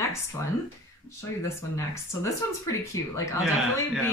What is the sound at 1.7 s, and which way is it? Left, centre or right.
Speech, centre.